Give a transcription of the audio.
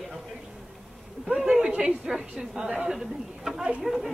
Good thing we changed directions because that could have been the end.